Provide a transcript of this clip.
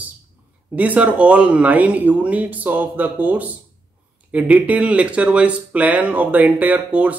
These are all 9 units of the course. A detailed lecture-wise plan of the entire course